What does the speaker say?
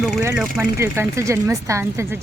बघूया लोकमान्य टिळकांचं जन्मस्थान, त्यांचं.